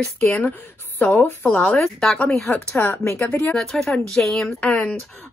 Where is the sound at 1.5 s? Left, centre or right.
Centre.